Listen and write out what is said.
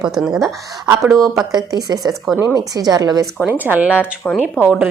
అయిపోతుంది కదా, అప్పుడు పక్కకు తీసేసేసుకొని మిక్సీ జార్లో వేసుకొని చల్లార్చుకొని పౌడర్.